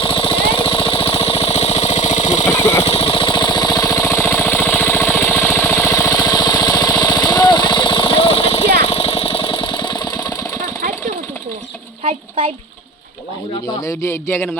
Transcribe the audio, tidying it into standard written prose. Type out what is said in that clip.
Five, five.